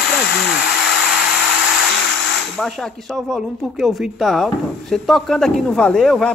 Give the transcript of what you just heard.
Vou baixar aqui só o volume porque o vídeo tá alto, ó. Você tocando aqui no valeu, vai.